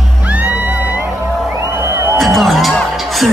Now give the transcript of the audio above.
Bond.